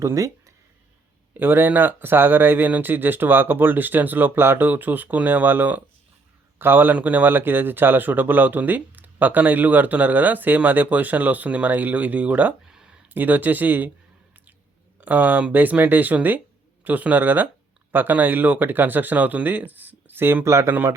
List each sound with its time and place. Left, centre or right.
0.0 s speech: right
1.3 s a man's voice: right; by 13.0 s centre
13.1 s a man's voice: right
15.0 s a man's voice: centre; by 20.7 s right